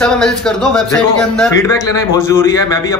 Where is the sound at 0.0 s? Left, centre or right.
Centre.